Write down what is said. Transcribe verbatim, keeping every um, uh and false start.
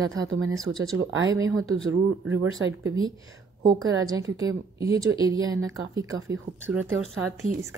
था, तो मैंने सोचा चलो आए हुए हों तो ज़रूर रिवर साइड पे भी होकर आ जाएं, क्योंकि ये जो एरिया है ना काफ़ी काफ़ी खूबसूरत है और साथ ही इसका।